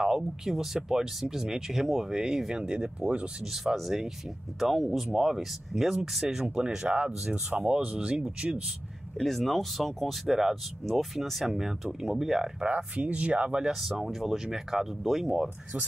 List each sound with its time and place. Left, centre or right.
0.0 s speech: centre
3.6 s speech: centre
6.4 s speech: centre
9.2 s speech: centre
10.9 s speech: centre
12.6 s speech: right
13.7 s speech: centre